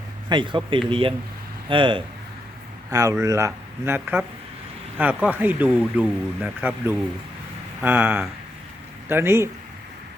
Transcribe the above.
ให้เขาไปเลี้ยง เออ เอาละนะครับ ก็ให้ดูนะครับดู ตอนนี้